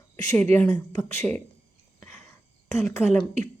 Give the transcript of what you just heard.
ശരിയാണ്, പക്ഷേ തൽക്കാലം.